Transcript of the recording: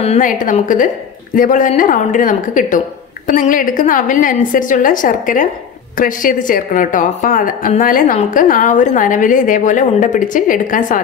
നന്നായിട്ട് നമുക്കിത് ഇതേപോലെ തന്നെ റൗണ്ടിന് നമുക്ക് കിട്ടും. അപ്പം നിങ്ങൾ എടുക്കുന്ന അവലിനനുസരിച്ചുള്ള ശർക്കര ക്രഷ് ചെയ്ത് ചേർക്കണം കേട്ടോ. അപ്പോൾ എന്നാലേ നമുക്ക് ആ ഒരു നനവിൽ ഇതേപോലെ ഉണ്ട പിടിച്ച് എടുക്കാൻ സാധിക്കും.